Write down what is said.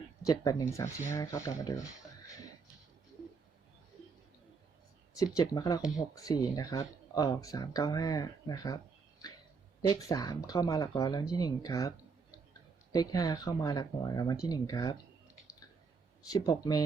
781345ครับเรามาดู 17 มกราคม 64 นะครับ ออก 395 นะครับ เลข 3 เข้ามาหลักร้อยรางวัลที่ 1 ครับ เลข 5 เข้ามาหลักหน่วยรางวัลที่ 1 ครับ 16 เม